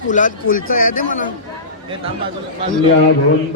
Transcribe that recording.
फुलचं या दे म्हणा.